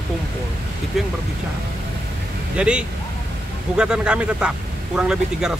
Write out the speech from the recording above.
Kumpul, itu yang berbicara. Jadi gugatan kami tetap kurang lebih 300.